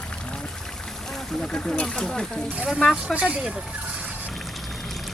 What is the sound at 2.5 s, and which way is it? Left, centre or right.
Speech, centre.